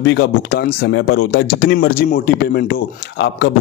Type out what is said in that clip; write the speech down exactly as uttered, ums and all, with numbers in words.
सभी का भुगतान समय पर होता है, जितनी मर्जी मोटी पेमेंट हो आपका।